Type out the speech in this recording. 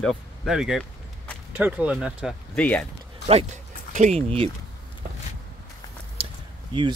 Of. There we go. Total and utter the end. Right, clean you. Use.